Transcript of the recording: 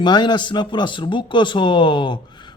마이너스나 플러스로 묶어서.